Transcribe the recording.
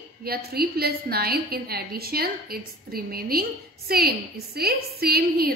या 3 plus 9 in addition it's remaining same, इससे same ही।